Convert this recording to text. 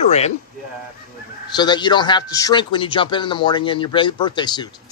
In. Yeah, absolutely. So that you don't have to shrink when you jump in the morning in your birthday suit.